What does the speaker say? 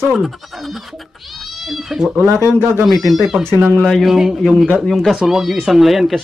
Gasol. Wala kayong gagamitin tay pag sinangla yung gasol, wag yung isang layan kasi.